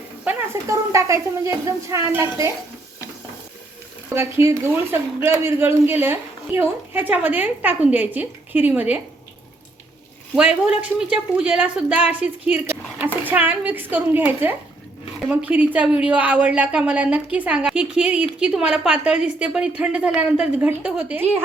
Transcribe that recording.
पण असं करून टाकायचं म्हणजे एकदम छान लागते. बघा, खीर गूळ सगळं विरघळून गेलं. घेऊन ह्याच्यामध्ये टाकून द्यायची खिरीमध्ये. वैभवलक्ष्मीच्या पूजेला सुद्धा अशीच खीर असं छान मिक्स करून घ्यायचं. मग खिरीचा व्हिडिओ आवडला का मला नक्की सांगा. ही खीर इतकी तुम्हाला पातळ दिसते, पण ही थंड झाल्यानंतर घट्ट होते. जी.